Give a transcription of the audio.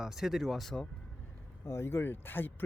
새들이 와서 이걸 다 잎을.